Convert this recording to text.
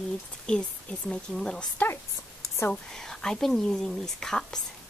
Beads is making little starts. So I've been using these cups.